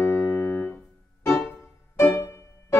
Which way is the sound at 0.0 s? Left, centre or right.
Left.